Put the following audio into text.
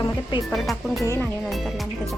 त्यामध्ये पेपर टाकून घेईन आणि नंतरला मग त्याच्या.